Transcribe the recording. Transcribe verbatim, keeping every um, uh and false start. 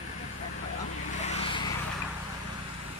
(no speech)